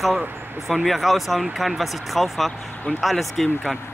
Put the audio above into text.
Von mir raushauen kann, was ich drauf habe und alles geben kann.